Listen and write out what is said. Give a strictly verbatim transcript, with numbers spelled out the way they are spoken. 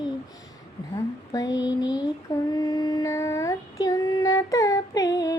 నాపై నీకున్న అత్యున్నత ప్రేమ.